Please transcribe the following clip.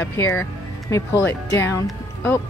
Up here, let me pull it down. Oh,